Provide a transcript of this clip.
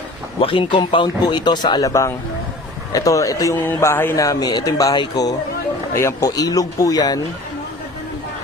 Joaquin Compound po ito sa Alabang. Ito yung bahay namin. Ito yung bahay ko. Ayan po, ilog po yan.